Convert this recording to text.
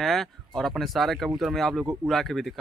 हैं और अपने सारे कबूतर में आप लोगों को उड़ा के भी दिखा।